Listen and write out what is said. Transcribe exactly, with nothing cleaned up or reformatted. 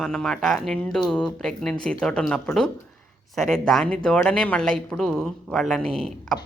అన్నమాట, నిండు ప్రెగ్నెన్సీ తోటి ఉన్నప్పుడు. సరే, దాన్ని దూడనే మళ్ళీ ఇప్పుడు వాళ్ళని.